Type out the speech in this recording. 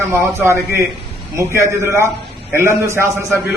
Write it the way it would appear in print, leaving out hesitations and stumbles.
మహోత్సవానికి ముఖ్య అతిథులుగా ఎల్లందు శాసనసభ్యులు.